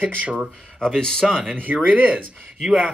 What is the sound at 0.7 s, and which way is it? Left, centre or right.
Speech, centre.